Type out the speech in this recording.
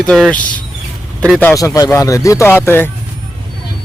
Meters, 3,500. Dito ate,